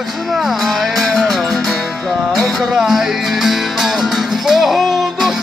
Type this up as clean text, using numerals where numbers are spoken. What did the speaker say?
Знаємо за Україну, Богу.